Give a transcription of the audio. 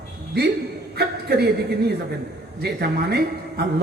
দিল খট করে এদিকে নিয়ে যাবেন যে এটা মানে আল্লাহ।